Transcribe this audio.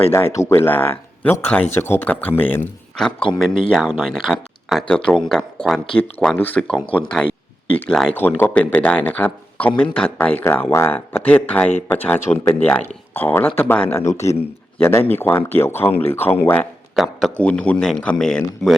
ได้ทุกเวลา แล้วใครจะคบกับเขมรครับคอมเมนต์นี้ยาวหน่อยนะครับ อาจจะตรงกับความคิดความรู้สึกของคนไทย อีกหลายคนก็เป็นไปได้นะครับ คอมเมนต์ถัดไปกล่าวว่าประเทศไทยประชาชนเป็นใหญ่ ขอรัฐบาลอนุทิน อย่าได้มีความเกี่ยวข้องหรือข้องแวะ กับตระกูลฮุนแห่งเขมรเหมือน